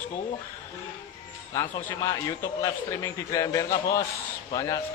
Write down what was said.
Langsung simak YouTube live streaming di Grand MBLK, bos. Banyak.